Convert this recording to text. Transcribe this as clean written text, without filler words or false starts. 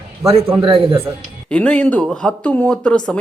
ಭಾರಿ ತೊಂದರೆ ಆಗಿದೆ ಸರ್. ಇನ್ನು ಇಂದು 10:30ರ ಸಮಯ.